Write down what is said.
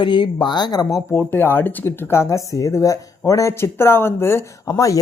பயங்கரமாக போட்டு அடிச்சுக்கிட்டு இருக்காங்க சேதுவை. உடனே சித்ரா வந்து அம்மா.